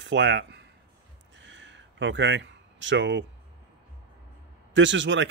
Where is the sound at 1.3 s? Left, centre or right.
Right.